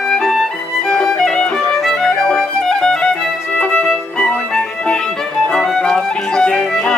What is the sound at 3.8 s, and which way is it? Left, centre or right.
Music, centre.